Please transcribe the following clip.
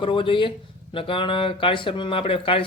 કરવો જોઈએ, નકર કાળી શરમીમાં આપણે કાળી.